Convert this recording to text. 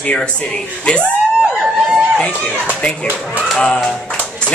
New York City. Thank you, thank you.